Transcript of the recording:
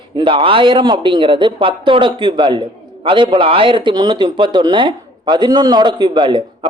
இந்த 1000 அப்படிங்கிறது 10ஓட cube value. அதே போல் 1331 11ஓட கியூப் வேல்யூ.